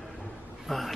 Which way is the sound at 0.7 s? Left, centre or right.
Centre.